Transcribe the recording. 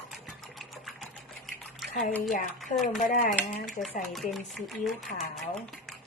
ใครอยากเพิ่มก็ได้นะ จะใส่เป็นซีอิ๊วขาว